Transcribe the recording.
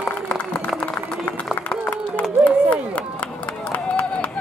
うるさいよ。